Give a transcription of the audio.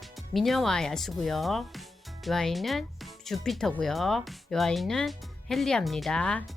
미녀와 야수고요. 이 아이는 주피터고요. 이 아이는 헬리아입니다.